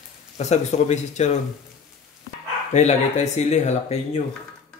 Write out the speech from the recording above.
Basta gusto ko may chicharon. Okay, lagay tayo sili, jalapeno.